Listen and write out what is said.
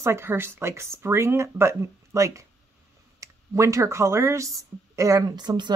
Like her like spring, but like winter colors and some